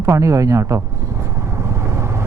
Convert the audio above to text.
പണി കഴിഞ്ഞ കേട്ടോ.